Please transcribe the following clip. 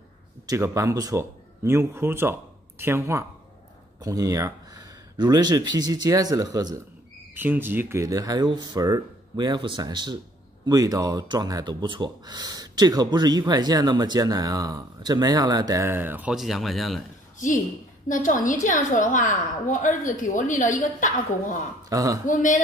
这个板不错，纽扣罩、天花、空心眼，入的是 PCGS 的盒子，评级给的还有分儿，VF30，味道状态都不错。这可不是1块钱那么简单啊，这买下来得好几千块钱嘞。咦，那照你这样说的话，我儿子给我立了一个大功啊！啊。我买。